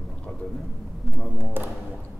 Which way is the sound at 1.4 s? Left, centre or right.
Right.